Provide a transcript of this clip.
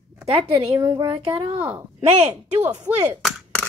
That didn't even work at all. Man, do a flip.